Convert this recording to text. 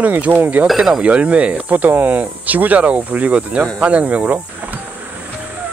효능이 좋은 게 헛개나무 열매예요. 보통 지구자라고 불리거든요. 한약명으로.